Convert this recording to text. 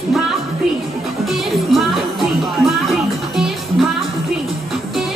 My beat, my beat, my beat, my beat.